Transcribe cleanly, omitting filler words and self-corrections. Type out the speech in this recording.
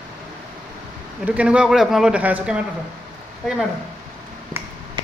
এইটো কেনেকুৱা কৰি আপোনালোকক দেখাই আছোঁ। কেমেৰাটো ধৰক, এই কেমেৰাটো।